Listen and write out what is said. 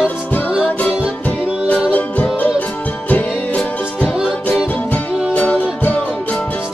Stuck in the middle of the road. Stuck in the middle of the road.